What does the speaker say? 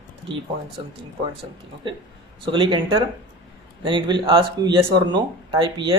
3 point something point something. Okay, so click enter. Then it will ask you yes or no. Type yes.